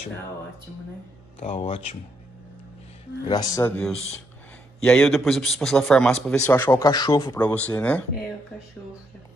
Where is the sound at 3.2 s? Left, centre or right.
Centre.